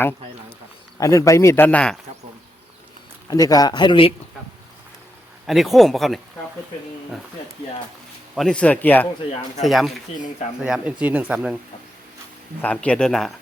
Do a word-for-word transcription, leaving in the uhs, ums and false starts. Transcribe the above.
ถอยหลังครับ อันนี้ใบมีดด้านหน้า ครับผม อันนี้ก็ไฮดรอลิก ครับ อันนี้โค้งป่ะครับนี่ ครับก็เป็นเสื้อเกียร์ อันนี้เสื้อเกียร์ โค้งสยามครับ สยาม ที่หนึ่งสาม สยาม เอ็น ซี หนึ่งสามหนึ่ง สามเกียร์เดินหน้า